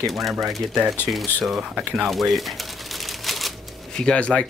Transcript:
It whenever I get that too, so I cannot wait. If you guys like